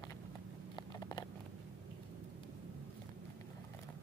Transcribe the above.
(no speech)